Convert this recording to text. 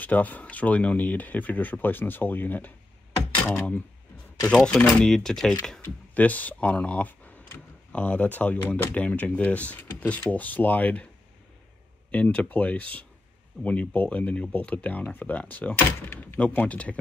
Stuff. There's really no need if you're just replacing this whole unit. There's also no need to take this on and off. That's how you'll end up damaging this. This will slide into place when you bolt, and then you'll bolt it down after that. So no point to taking